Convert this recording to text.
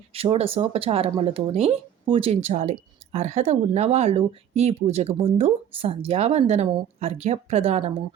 షోడశోపచారములతోనే పూజించాలి. అర్హత ఉన్నవాళ్ళు ఈ పూజకు ముందు సంధ్యావందనము, అర్ఘ్యప్రదానము.